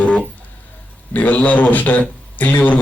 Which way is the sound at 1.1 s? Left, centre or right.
Left.